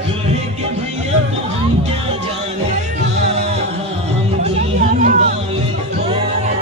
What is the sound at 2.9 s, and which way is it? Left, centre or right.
Music, right.